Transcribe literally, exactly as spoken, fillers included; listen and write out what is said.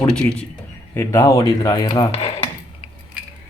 பிடிச்சிக்கிச்சு. ஏ, draw ஓடிதுடா, ஏறா.